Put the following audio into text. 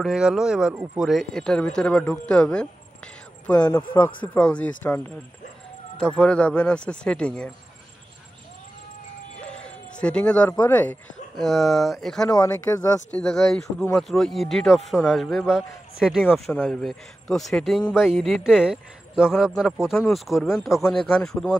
হয়ে গেল। এবার উপরে এটার ভিতরে এবার ঢুকতে হবে প্রক্সি স্ট্যান্ডার্ড। তারপরে যাবেন হচ্ছে সেটিংয়ে। সেটিংয়ে যাওয়ার পরে এখানে অনেকে জাস্ট এই জায়গায় শুধুমাত্র এডিট অপশন আসবে বা সেটিং অপশন আসবে। তো সেটিং বা এডিটে যখন আপনারা প্রথম ইউজ করবেন তখন এখানে শুধুমাত্র